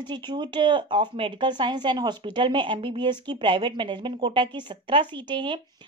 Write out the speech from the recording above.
Institute of Medical Science and Hospital में MBBS की private management quota की 17 सीटें हैं।